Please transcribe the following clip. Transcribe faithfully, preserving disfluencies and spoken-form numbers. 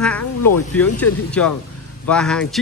Hãng nổi tiếng trên thị trường và hàng.